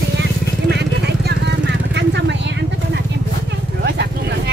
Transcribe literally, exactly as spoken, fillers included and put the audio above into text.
Nhưng mà anh có thể cho mà, mà canh xong rồi em anh có chỗ nào em rửa ngay. Rửa sạch luôn là.